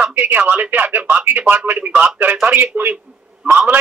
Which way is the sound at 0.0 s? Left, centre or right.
Right.